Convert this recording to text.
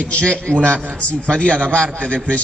C'è una simpatia da parte del Presidente.